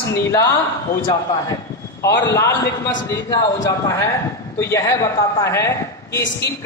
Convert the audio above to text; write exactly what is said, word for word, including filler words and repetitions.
नीला हो जाता है और लाल लिटमस नीला हो जाता है, तो यह बताता है कि इसकी।